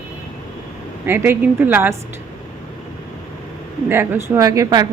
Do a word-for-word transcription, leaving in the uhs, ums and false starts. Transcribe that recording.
এটাই কিন্তু লাস্ট। দেখো সোহাগের।